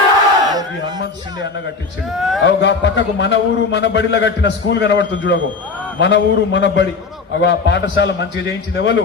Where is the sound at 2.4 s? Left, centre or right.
Left.